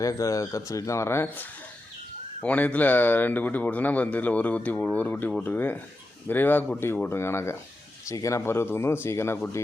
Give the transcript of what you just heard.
கற்று சொல்லிட்டு தான் வர்றேன். போன இதில் 2 குட்டி போட்டுச்சுன்னா இப்போ இந்த இதில் ஒரு குட்டி போட்டுருக்குது. விரைவாக குட்டி போட்டுருங்க. எனக்கு சீக்கிரம் பருவத்துக்கு வந்து சீக்கிரம் குட்டி.